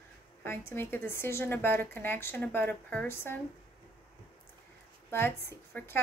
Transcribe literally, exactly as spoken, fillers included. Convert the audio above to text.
Trying to make a decision about a connection, about a person. Let's see. For